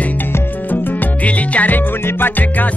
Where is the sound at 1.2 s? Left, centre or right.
Left.